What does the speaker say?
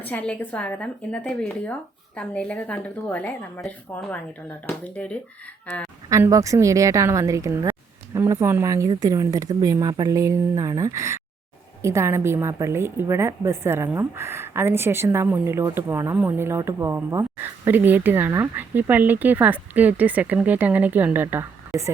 ചാനലിലേക്ക് സ്വാഗതം. ഇന്നത്തെ വീഡിയോ തമ്മിലൊക്കെ കണ്ടതുപോലെ നമ്മുടെ ഫോൺ വാങ്ങിയിട്ടുണ്ട് കേട്ടോ. അതിന്റെ ഒരു അൺബോക്സിങ് വീഡിയോ ആയിട്ടാണ് വന്നിരിക്കുന്നത്. നമ്മൾ ഫോൺ വാങ്ങിയത് തിരുവനന്തപുരത്ത് ഭീമാപ്പള്ളിയിൽ നിന്നാണ്. ഇതാണ് ബീമാപള്ളി. ഇവിടെ ബസ് ഇറങ്ങും. അതിനുശേഷം ദാ മുന്നിലോട്ട് പോകണം. മുന്നിലോട്ട് പോകുമ്പോൾ ഒരു ഗേറ്റ് കാണാം. ഈ പള്ളിക്ക് first gate, second gate അങ്ങനെയൊക്കെ ഉണ്ട് കേട്ടോ.